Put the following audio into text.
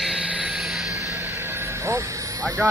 Oh, I got